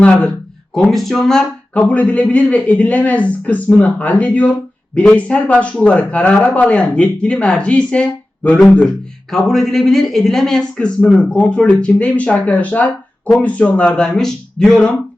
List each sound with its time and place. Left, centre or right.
0.7 s speech: centre